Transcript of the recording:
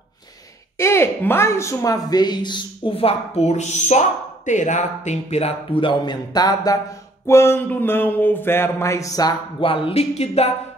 E, mais uma vez, o vapor só terá temperatura aumentada quando não houver mais água líquida.